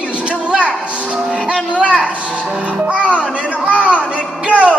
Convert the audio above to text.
To last and last, on and on it goes.